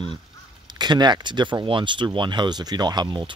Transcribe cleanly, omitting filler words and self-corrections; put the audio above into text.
connect different ones through one hose if you don't have multiple.